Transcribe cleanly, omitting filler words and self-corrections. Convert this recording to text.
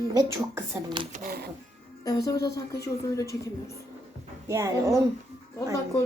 Ve çok kısa bir video oldu. Evet ama zaten arkadaşlar uzun video çekemiyoruz. Yani 10 10 dakika.